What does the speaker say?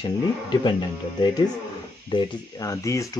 Dependent. That is these two.